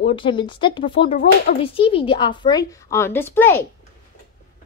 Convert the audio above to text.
Ordered him instead to perform the role of receiving the offering on display.